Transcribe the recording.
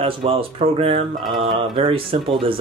As well as program, very simple design.